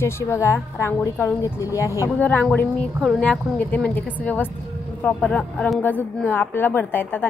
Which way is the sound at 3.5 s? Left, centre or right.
Left.